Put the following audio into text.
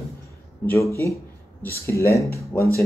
जो कि जिसकी लेंथ 1